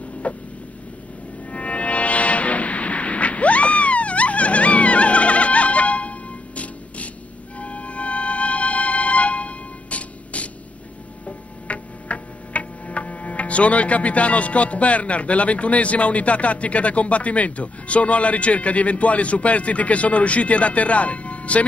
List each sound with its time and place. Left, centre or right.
0.2 s a sound: left
1.5 s train: left
7.5 s music: left
11.2 s tick-tock: left